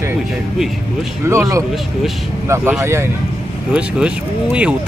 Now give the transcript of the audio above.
Wih, wih, Gus, Gus, Gus, Gus. Nggak bahaya ini. Gus, Gus, wih.